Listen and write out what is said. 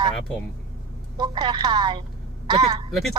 ครับผม ทุกเครือข่าย แล้วพี่